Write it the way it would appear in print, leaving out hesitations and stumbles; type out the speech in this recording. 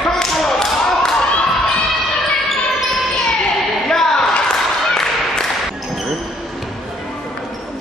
Komm, Carlotta, aufpassen! Ja!